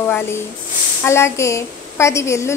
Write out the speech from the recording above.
అలాగే 10 వెల్లుల్లి.